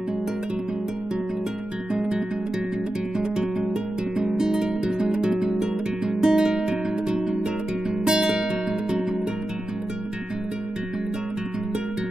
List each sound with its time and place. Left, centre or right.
2.0 s music: centre
4.2 s music: centre